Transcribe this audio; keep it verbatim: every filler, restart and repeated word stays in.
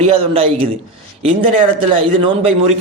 முடியாத உண்டாயிக்குது. இந்த நேரத்தில் இது நோன்பை முறி.